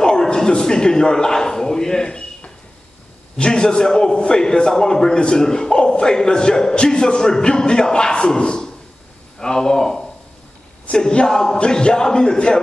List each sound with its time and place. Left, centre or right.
0.0 s a man's voice: centre